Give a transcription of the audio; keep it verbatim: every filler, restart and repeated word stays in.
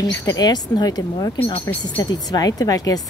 Eigentlich der ersten heute Morgen, aber es ist ja die zweite, weil gestern